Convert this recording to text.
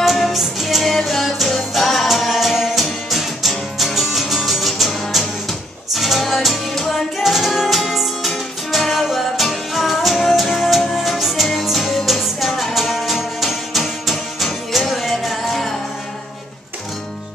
Give up the fight. 21 guns, throw up your arms into the sky. You and I.